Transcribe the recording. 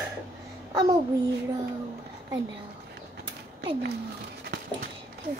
I'm a weirdo. I know. I know. Thanks.